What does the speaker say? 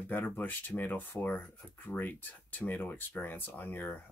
BetterBush tomato for a great tomato experience on your